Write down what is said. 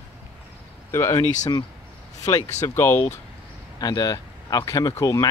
There were only some flakes of gold and a alchemical